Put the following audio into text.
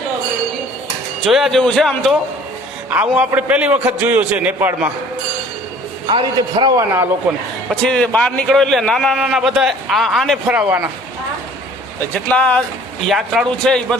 જોયા જેવું છે આમ તો. આવું આપણે પહેલી વખત જોયું છે નેપાળમાં. આ રીતે ફરાવવાના આ લોકોને. પછી બહાર નીકળો એટલે નાના નાના બધા આને ફરાવવાના. જેટલા યાત્રાળુ છે એ બધા.